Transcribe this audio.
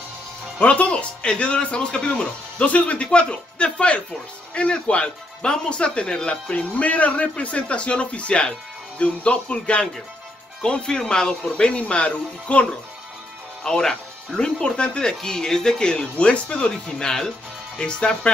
Hola a todos, el día de hoy estamos en capítulo número 224 de Fire Force, en el cual vamos a tener la primera representación oficial de un Doppelganger, confirmado por Benimaru y Conrad. Ahora, lo importante de aquí es de que el huésped original está